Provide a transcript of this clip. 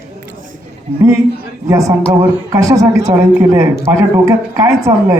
मी या संघावर कशासाठी चढाई केली आहे, माझ्या डोक्यात काय चाललंय.